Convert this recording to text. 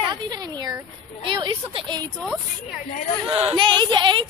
Staat iedereen hier? Eeuw, is dat de Etos? Nee, de Etos.